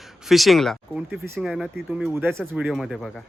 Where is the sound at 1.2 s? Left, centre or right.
Centre.